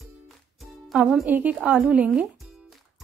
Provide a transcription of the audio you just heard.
अब हम एक एक आलू लेंगे।